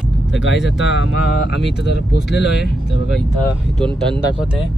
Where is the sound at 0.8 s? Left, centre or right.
Left.